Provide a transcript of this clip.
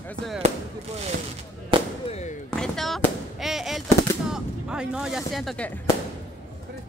Ese tipo de... Esto, el torito. Ay, no, ya siento que...